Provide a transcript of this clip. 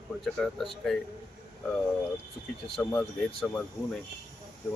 पुढच्या काळात असे काही चुकीचे समज, गैरसमज होऊ नये. किंवा.